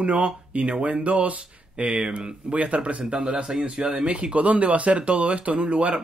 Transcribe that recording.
1 y Nehuen 2. Voy a estar presentándolas ahí en Ciudad de México. ¿Dónde va a ser todo esto? En un lugar